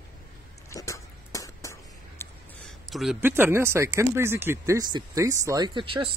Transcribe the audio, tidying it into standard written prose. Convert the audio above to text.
Through the bitterness, I can basically taste it tastes like a chestnut.